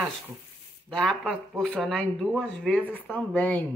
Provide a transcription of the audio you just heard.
Dá para porcionar em duas vezes também.